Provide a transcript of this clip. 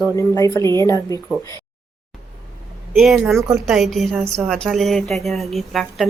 ನಿಮ್ಮ ಲೈಫಲ್ಲಿ ಏನಾಗಬೇಕು, ಏನು ಅಂದ್ಕೊಳ್ತಾ ಇದ್ದೀರಾ, ಸೊ ಅದರಲ್ಲಿ ರಿಲೇಟೆಡ್ ಆಗಿ ಪ್ರಾರ್ಥನೆ.